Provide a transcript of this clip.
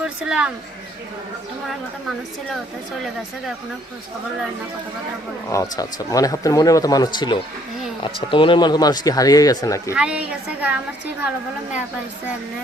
করছিলাম, তোমার মতো মানুষ ছিল, তাই চলে গেছে, এখনো খোঁজ খবর লয় না, কথাবার্তা বলে না। আচ্ছা আচ্ছা, মানে আপনার মনের মতো মানুষ ছিল? হ্যাঁ। আচ্ছা, তো মনের মতো মানুষ কি হারিয়ে গেছে নাকি? হারিয়ে গেছে গা, আমার চেয়ে ভালো ভালো মেয়ে পাইছে।